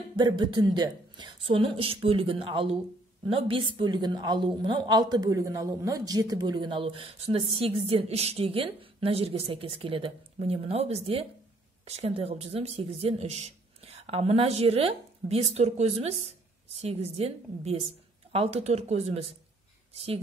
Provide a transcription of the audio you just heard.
Бір бүтінді, соның 3 бөлігін алу, мынау 5 бөлігін алу, мынау 6 бөлігін алу, мынау 7 бөлігін алу. Сонда 8-ден 3 деген мына жерге сәйкес келеді. Міне, мынау бізде кішкентай қылып жазамын, 8-ден 3. А мына жері 5 тор көзіміз 8-ден 5, 6 тор көзіміз 8.